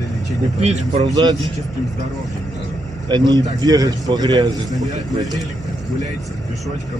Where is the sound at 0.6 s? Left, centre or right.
Right.